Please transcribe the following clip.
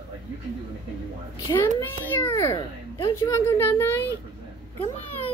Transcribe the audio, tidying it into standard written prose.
Like, you can do anything you want. Come here. Don't you want to go night-night? Come on.